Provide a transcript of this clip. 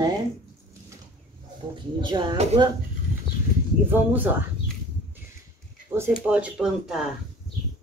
Né? Um pouquinho de água e vamos lá. Você pode plantar.